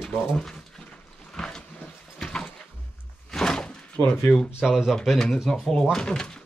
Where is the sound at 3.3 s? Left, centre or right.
Centre.